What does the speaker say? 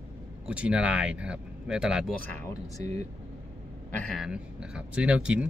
กุชินารายณ์นะครับแวะตลาดบัวขาวซื้อ อาหารนะครับ ซื้อแนวกิน